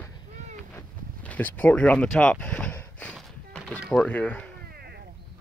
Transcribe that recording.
This port here on the top. This port here.